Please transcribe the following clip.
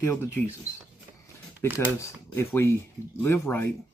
Still to Jesus. Because if we live right,